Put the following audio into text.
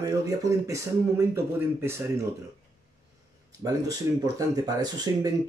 Melodía puede empezar en un momento, puede empezar en otro, ¿vale? Entonces lo importante, para eso se inventó.